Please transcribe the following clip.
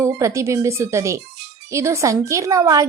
ಪ್ರತಿಬಿಂಬಿಸುತ್ತದೆ. ಇದು ಸಂಕೀರ್ಣವಾಗಿ.